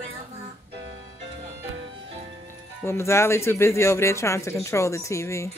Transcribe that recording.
Well, Mazali too busy over there trying to control the TV.